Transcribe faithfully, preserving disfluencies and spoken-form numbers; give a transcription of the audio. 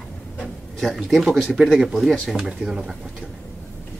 O sea, el tiempo que se pierde que podría ser invertido en otras cuestiones.